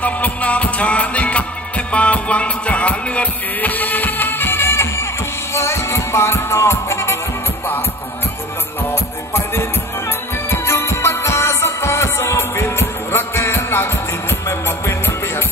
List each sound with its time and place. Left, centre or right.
0.0 s music: left
10.5 s music: left
14.9 s music: left